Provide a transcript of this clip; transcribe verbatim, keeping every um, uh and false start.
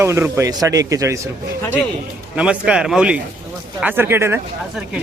एकावन्न रुपये, साडे एक्केचाळीस रुपये. ठीक आहे. नमस्कार माऊली, आसरखेडे ना?